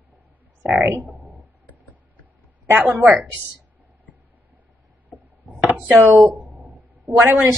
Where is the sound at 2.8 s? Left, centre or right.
Right.